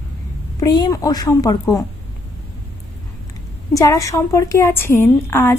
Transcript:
প্রেম ও সম্পর্ক। যারা সম্পর্কে আছেন আজ